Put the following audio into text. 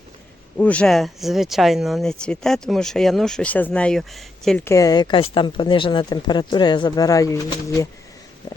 Уже, звичайно, не цвіте, тому що я ношуся з нею, тільки якась там понижена температура, я забираю її.